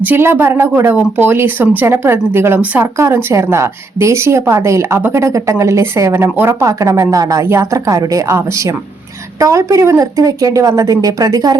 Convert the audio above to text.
ജില്ലാ ഭരണകൂടവും പോലീസും ജനപ്രതിനിധികളും സർക്കാരും ചേർന്ന് ദേശീയപാതയിൽ അപകടഘട്ടങ്ങളിലെ സേവനം ഉറപ്പാക്കണമെന്നാണ് യാത്രക്കാരുടെ ആവശ്യം. ടോൾ പിരിവ് നിർത്തിവെക്കേണ്ടി വന്നതിന്റെ പ്രതികാര